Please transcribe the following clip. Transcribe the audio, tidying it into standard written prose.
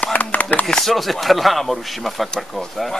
Perché solo se parliamo riusciamo a fare qualcosa.